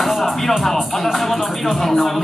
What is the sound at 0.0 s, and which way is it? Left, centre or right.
Music, centre.